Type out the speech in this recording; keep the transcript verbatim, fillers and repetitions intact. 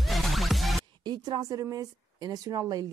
İlk transferimiz Enes Ünal'la ilgili.